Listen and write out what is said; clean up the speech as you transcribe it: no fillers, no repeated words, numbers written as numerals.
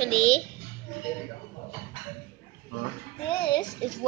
Actually, Huh? This is.